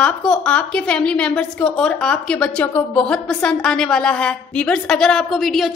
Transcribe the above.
आपको, आपके family members को और आपके बच्चों को बहुत पसंद आने वाला है। व्यूअर्स, अगर आपको वीडियो।